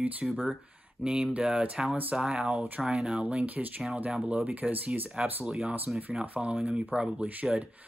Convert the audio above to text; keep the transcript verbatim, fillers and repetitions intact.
YouTuber named uh, Talonsi. I'll try and uh, link his channel down below because he is absolutely awesome, and if you're not following him, you probably should.